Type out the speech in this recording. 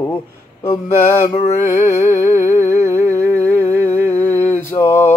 The memories.